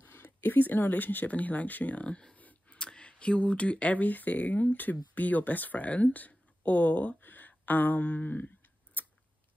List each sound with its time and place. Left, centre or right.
0.0 s speech: left
2.3 s a sound: left
2.8 s speech: centre; by 8.5 s left